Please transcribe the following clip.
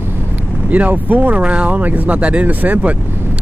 You know, fooling around. I guess it's not that innocent, but